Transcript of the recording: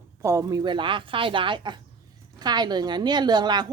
พอมีเวลาค่ายได้อะ ค่ายเลยงั้นเนี่ยเรื่องราว